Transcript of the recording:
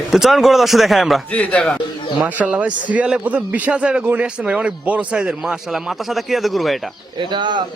তো চলেন গরু দর্শক দেখাই আমরা। জি দেখান। মাশাআল্লাহ ভাই, সিরিয়ালে প্রথম বিশাল সাইজের গরু নিয়ে আসছেন ভাই, অনেক বড় সাইজের মাশাআল্লাহ। মাথা সাদা কি জাতের গরু ভাই এটা? এটা?